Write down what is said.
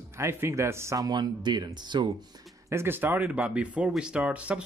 I think that someone didn't. So let's get started, but before we start,